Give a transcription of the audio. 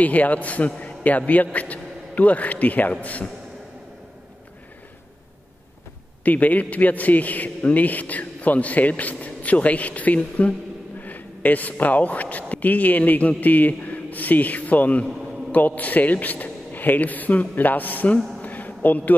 Die Herzen, er wirkt durch die Herzen. Die Welt wird sich nicht von selbst zurechtfinden. Es braucht diejenigen, die sich von Gott selbst helfen lassen und durch